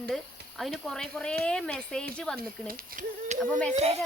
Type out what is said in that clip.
അതിന് കുറേ കുറേ മെസ്സേജ് വന്നിക്കണ്. അപ്പോൾ മെസ്സേജ്.